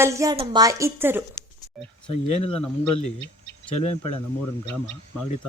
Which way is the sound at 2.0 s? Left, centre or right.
Centre.